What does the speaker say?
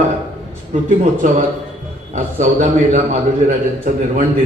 स्मृती महोत्सवात आज 14 मेला मालोजीराजांचा निर्वाण दिन.